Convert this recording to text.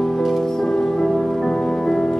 (no speech)